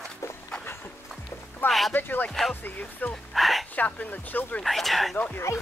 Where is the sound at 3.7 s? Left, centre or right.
Left.